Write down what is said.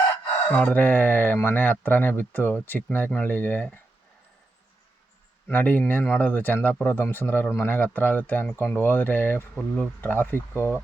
ನೋಡಿದ್ರೆ ಮನೆ ಹತ್ರನೇ ಬಿತ್ತು ಚಿಕ್ಕನಾಯಕನಹಳ್ಳಿಗೆ. ನಡಿ, ಇನ್ನೇನು ಮಾಡೋದು, ಚಂದಾಪುರ ದೊಮ್ಮಸಂದ್ರ ರೋಡ್ ಮನೆಗೆ ಹತ್ರ ಆಗುತ್ತೆ ಅಂದ್ಕೊಂಡು ಹೋದರೆ ಫುಲ್ಲು ಟ್ರಾಫಿಕ್ಕು.